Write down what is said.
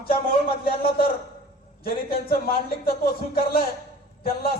आमच्या मोहोळ मधल्यांना तर ज्यांनी त्यांचं मांडलिक तत्व स्वीकारलंय त्यांना.